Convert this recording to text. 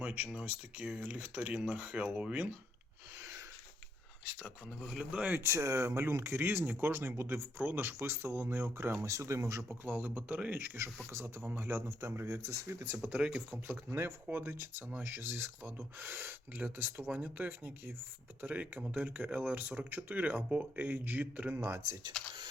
Німеччини ось такі ліхтарі на Хеллоуін. Ось так вони виглядають. Малюнки різні, кожний буде в продаж виставлений окремо. Сюди ми вже поклали батареєчки, щоб показати вам наглядно в темряві, як це світиться. Батарейки в комплект не входить. Це наші зі складу для тестування техніки. Батарейки модельки LR44 або AG13.